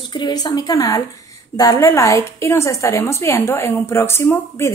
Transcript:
Suscribirse a mi canal, darle like y nos estaremos viendo en un próximo video.